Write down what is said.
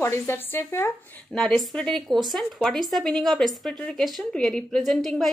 What is that step here? Now respiratory quotient. What is the meaning of respiratory quotient? We are representing by